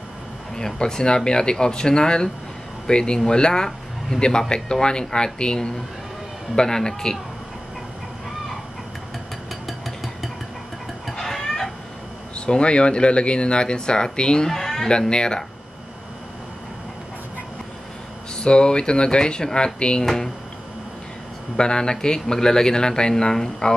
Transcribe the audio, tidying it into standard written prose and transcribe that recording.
Ayan, pag sinabi natin optional, pwedeng wala, hindi maapektuhan yung ating banana cake. So ngayon, ilalagay na natin sa ating lanera. So ito na guys yung ating banana cake. Maglalagay na lang tayo ng